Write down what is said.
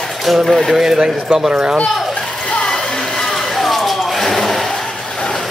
Not really doing anything, just bumping around.